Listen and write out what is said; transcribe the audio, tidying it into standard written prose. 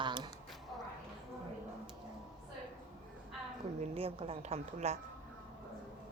าง คุณวิลเลียมกำลังทำธุระ